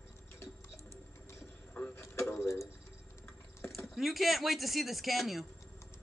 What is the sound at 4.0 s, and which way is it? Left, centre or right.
Speech, centre.